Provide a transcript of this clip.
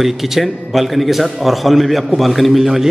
और ये kitchen balcony के साथ और हॉल में भी आपको बालकनी मिलने वाली है।